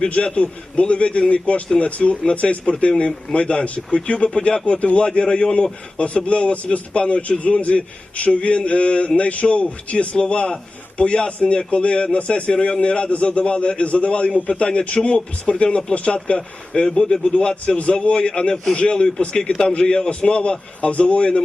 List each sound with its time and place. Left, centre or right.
0.1 s a man's voice: left